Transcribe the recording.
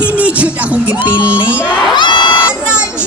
Kini jud akong gipili. Ana.